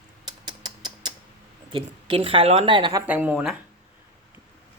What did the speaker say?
กินคลายร้อนได้นะครับ แตงโมนะ